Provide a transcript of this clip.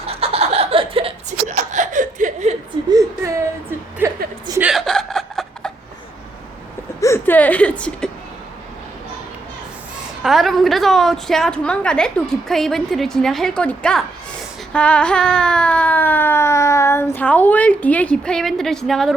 돼지라, 돼지, 돼지, 돼지, 돼지. 아, 여러분, 그래서 제가 조만간에 또 깁카 이벤트를 진행할 거니까 한 4, 5일 뒤에 깁카 이벤트를 진행하도록.